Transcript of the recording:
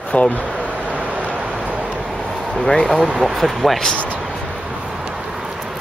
From the great old Watford West.